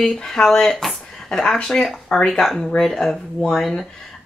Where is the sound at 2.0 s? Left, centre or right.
Centre.